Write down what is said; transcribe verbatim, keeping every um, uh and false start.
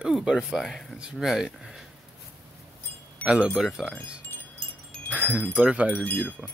Ooh, butterfly. That's right. I love butterflies. Butterflies are beautiful.